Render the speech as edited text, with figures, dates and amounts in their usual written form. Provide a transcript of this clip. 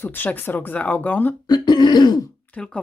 Trzech srok za ogon, tylko.